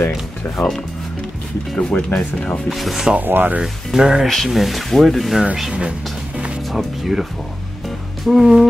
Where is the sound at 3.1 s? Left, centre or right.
Right.